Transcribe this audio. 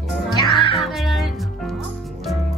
そんなに食べられるの？